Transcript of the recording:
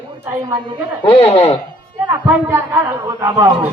ताई मांडी गेलं. हो, हो. त्याला पंचार काढायला होता भाऊ.